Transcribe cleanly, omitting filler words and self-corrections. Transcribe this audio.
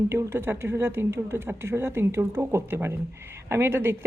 তিনটে উল্টো চারটে সোজা, তিনটে উল্টো চারটে সোজা, তিনটে উল্টোও করতে পারেন। আমি এটা দেখতে।